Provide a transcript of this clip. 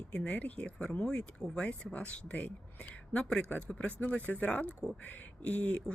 Енергії формують увесь ваш день. Наприклад, ви проснулися зранку і